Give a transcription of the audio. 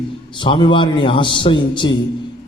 స్వామివారిని ఆశ్రయించి.